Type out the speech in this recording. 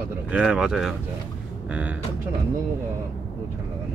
예, 맞아요. 맞아. 예. 3,000 안 넘어가. 잘 나가는.